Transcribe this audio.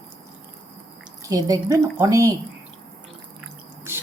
খেয়ে দেখবেন অনেক।